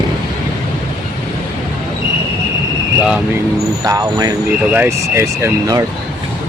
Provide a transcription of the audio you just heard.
Daming tao ngayon dito guys, SM North.